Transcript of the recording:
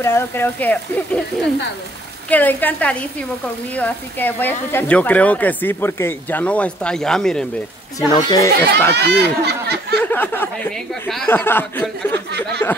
Jurado creo que quedó encantadísimo conmigo, así que voy a escuchar sus palabras. Yo creo que sí, porque ya no está allá, miren, ve, sino que está aquí. Me vengo acá a consultar.